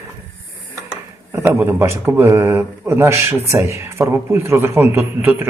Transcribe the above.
А там будемо бачити, наш цей фарбопульт розрахований до